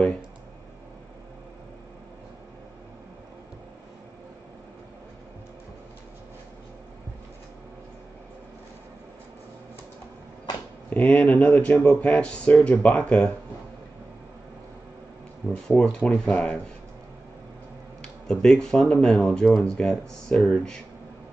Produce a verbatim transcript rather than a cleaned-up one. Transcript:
And another jumbo patch, Serge Ibaka. Number four of twenty-five. The big fundamental, Jordan's got Serge.